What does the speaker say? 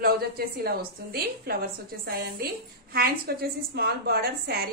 Blouse వచ్చేసి ఇలా వస్తుంది, ఫ్లవర్స్ వచ్చేసాయండి. హ్యాండ్స్ కి వచ్చేసి స్మాల్ బార్డర్, శారీ.